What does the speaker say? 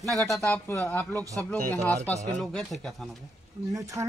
घटना घटा था, आप लोग सब लोग यहाँ आसपास के लोग गए थे क्या थाना पे? नहीं, थाना।